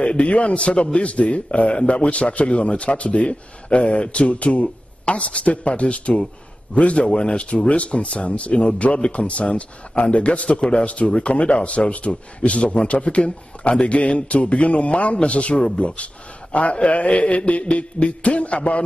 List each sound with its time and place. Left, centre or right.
0.0 s speech: left
16.5 s music: left